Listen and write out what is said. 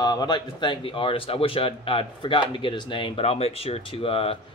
I'd like to thank the artist. I wish I'd forgotten to get his name, but I'll make sure to